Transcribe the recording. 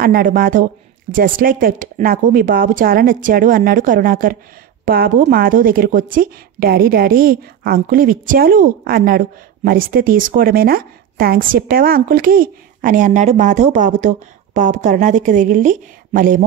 అన్నాడు Madhav. Just like that, నాకు మీ బాబు చాలా నచ్చాడు అన్నాడు కరుణాకర్. బాబు మాధవ్ దగ్గరకు వచ్చి, daddy daddy uncle ఇచ్చాలు అన్నాడు. మరిస్తే తీసుకోవడమేనా, thanks చెప్పావా అంకుల్కి అని అన్నాడు మాధవ్ బాబుతో. బాబు కరుణా దగ్గర వెళ్ళి, మలేమో.